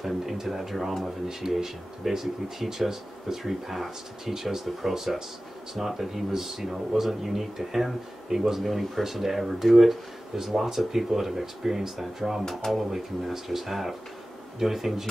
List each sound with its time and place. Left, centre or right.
0.0 s speech: centre